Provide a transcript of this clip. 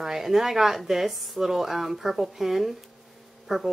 Alright, and then I got this little purple pen, purple